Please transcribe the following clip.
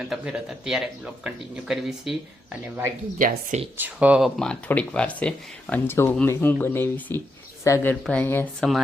તો કર્યો હતો, અત્યારે બ્લોગ કન્ટિન્યુ કરવી છે અને વાગી ગયા છે 6માં થોડીક વાર છે. અને જો મેં હું બનાવી છે, સાગરભાઈએ.